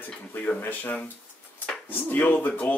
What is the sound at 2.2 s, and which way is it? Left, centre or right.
Speech, left.